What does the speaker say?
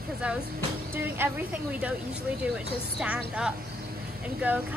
Because I was doing everything we don't usually do, which is stand up and go.